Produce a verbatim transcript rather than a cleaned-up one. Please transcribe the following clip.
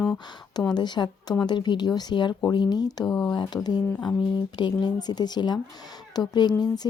তোমাদের সাথে তোমাদের ভিডিও শেয়ার করিনি। তো এতদিন আমি প্রেগনেন্সিতে ছিলাম, তো প্রেগনেন্সি।